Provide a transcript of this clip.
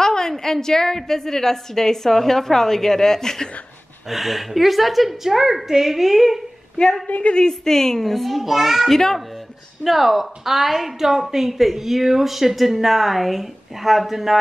Oh, and Jared visited us today, so he'll probably get it. You're such a jerk, Davey. You got to think of these things. You don't. No, I don't think that you should have denied.